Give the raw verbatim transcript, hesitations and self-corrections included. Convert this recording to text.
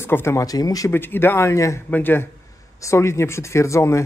Wszystko w temacie i musi być idealnie, będzie solidnie przytwierdzony.